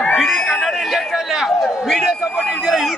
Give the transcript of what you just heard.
ಇಡೀ ಕನ್ನಡ ಇಂಡಸ್ಟ್ರಿಯಲ್ಲಿ media support ಇಲ್ದಿರ.